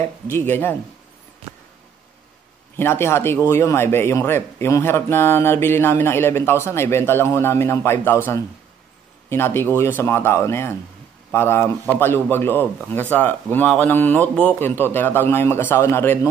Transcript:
F, G, ganyan. Hinati-hati ko ho yun, yung rep. Yung rep na nabili namin ng 11,000, ay benta lang ho namin ng 5,000. Hinati ko ho yun sa mga tao na yan. Para pampalubag loob. Hanggang sa gumawa ko ng notebook, yung tinatawag namin mag-asawa na red.